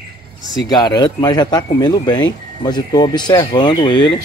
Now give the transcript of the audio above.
Se garante, mas já tá comendo bem. Mas eu tô observando ele.